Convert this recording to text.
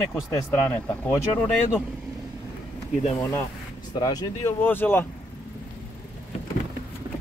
S te strane je također u redu. Idemo na stražnji dio vozila.